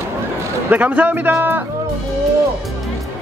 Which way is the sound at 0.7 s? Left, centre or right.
Centre.